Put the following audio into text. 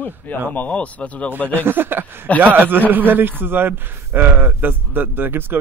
Ja, hau mal raus, was du darüber denkst. Ja, also um ehrlich zu sein, da gibt es, glaube